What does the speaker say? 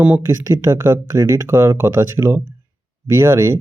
কিস্তির টাকা ক্রেডিট করার কথা ছিল বিহারে।